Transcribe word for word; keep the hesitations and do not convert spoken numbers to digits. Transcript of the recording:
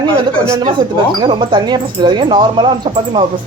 தண்ணி வந்து கொஞ்சம் கொஞ்சமாக சேர்த்து பிசைங்க. ரொம்ப தண்ணியாக பிசைஞ்சிடாதீங்க. நார்மலாக சப்பாத்தி மாவு பிசை.